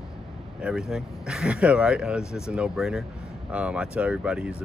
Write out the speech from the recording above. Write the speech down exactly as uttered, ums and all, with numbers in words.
Everything, right? It's, it's a no-brainer. Um, I tell everybody he's the